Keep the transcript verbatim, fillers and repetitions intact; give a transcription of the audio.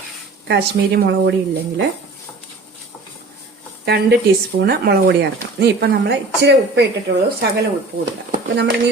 കാശ്മീരി മുളക് പൊടി ഇല്ലെങ്കിൽ രണ്ട് ടീസ്പൂണ് മുളക് പൊടി ചേർക്കാം. ഇനി ഇപ്പം നമ്മൾ ഇച്ചിരി ഉപ്പ് ഇട്ടിട്ടുള്ളൂ, ശകലം ഉപ്പ് കൂടില്ല. അപ്പം നമ്മളിനി.